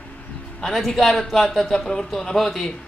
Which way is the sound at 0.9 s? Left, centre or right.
Centre.